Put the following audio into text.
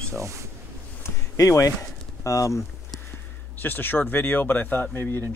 So anyway, it's just a short video, but I thought maybe you'd enjoy.